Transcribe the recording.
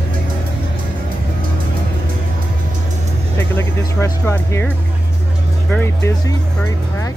Take a look at this restaurant here. Very busy, very packed.